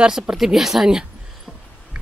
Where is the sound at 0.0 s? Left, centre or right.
Centre.